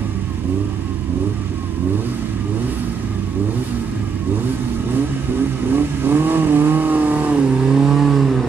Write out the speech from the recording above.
(no speech)